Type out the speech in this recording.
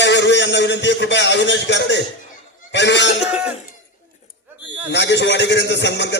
वरवे यांना विनंती आहे, कृपया अविनाश गारडे पैलवान नागेश वाडेकर यांचा सन्मान.